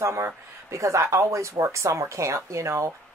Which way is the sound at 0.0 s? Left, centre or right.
Right.